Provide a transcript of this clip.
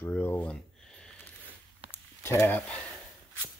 Drill and tap.